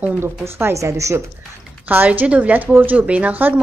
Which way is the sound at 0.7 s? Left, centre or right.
Right.